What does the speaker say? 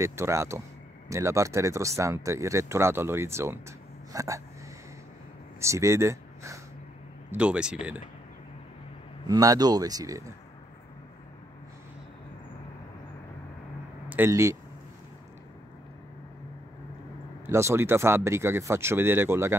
Rettorato, nella parte retrostante il rettorato all'orizzonte. Si vede? Dove si vede? Ma dove si vede? È lì la solita fabbrica che faccio vedere con la